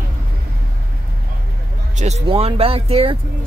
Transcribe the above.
Just one back there.